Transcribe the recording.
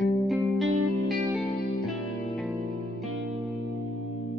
(no speech)